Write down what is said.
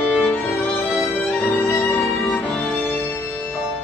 (no speech)